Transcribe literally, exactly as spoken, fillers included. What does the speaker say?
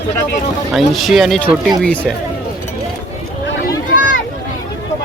ऐंशी आणि छोटी वीस आहे.